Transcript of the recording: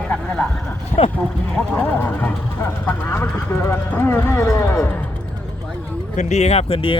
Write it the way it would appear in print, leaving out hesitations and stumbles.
กันนี่แหละ ปัญหามันจะเกิดที่นี่เลย ขึ้นดีครับขึ้นดี